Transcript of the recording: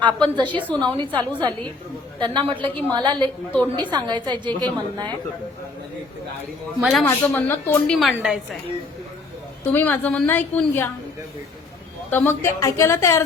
आपण जशी सुनावणी चालू झाली, त्यांना म्हटलं की मला तोंडी सांगायचं आहे, जे काही म्हणणं आहे, मला माझं म्हणणं तोंडी मांडायचं आहे, तुम्ही माझं म्हणणं ऐकून घ्या. तर मग ते ऐकायला तयार.